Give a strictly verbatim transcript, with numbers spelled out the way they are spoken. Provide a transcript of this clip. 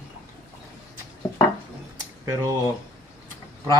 Pero.